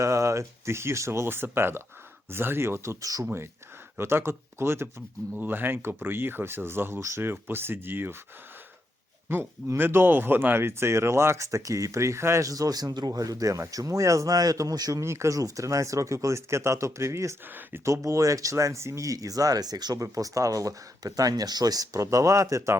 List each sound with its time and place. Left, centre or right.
0.0 s speech: right
3.9 s speech: right
9.3 s speech: right
15.0 s speech: right